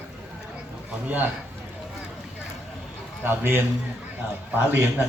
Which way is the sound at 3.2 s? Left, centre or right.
Right.